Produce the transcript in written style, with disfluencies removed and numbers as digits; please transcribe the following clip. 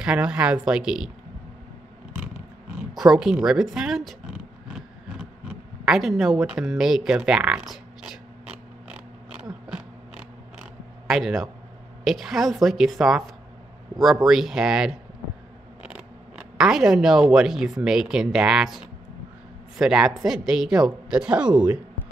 Kind of has like a croaking ribbit sound. I don't know what to make of that. I don't know. It has like a soft, rubbery head. I don't know what he's making that. So that's it. There you go. The toad.